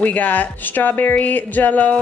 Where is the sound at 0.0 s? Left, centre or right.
Left.